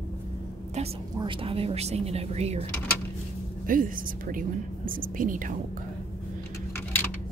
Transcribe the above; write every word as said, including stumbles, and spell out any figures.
That's the worst I've ever seen it over here. Ooh, this is a pretty one. This is Penny Talk.